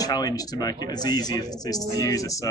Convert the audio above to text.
Challenge to make it as easy as it is to the user. So.